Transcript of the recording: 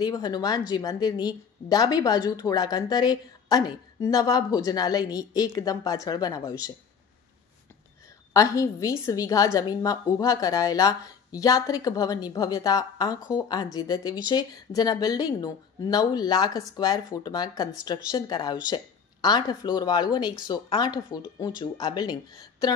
હનુમાનજી મંદિરની ડાબી બાજુ થોડાક અંતરે અને નવા ભોજનાલયની એકદમ પાછળ બનાવાયું છે. અહીં 20 વીઘા જમીનમાં ઊભા કરાયેલા યાત્રિક ભવનની ભવ્યતા આંખો આંજી દે તેવી છે, જેના બિલ્ડિંગનું 9 લાખ સ્ક્વેર ફૂટમાં કન્સ્ટ્રક્શન કરાયું છે. 8 ફ્લોરવાળું અને 108 ફૂટ ઊંચું આ બિલ્ડિંગ.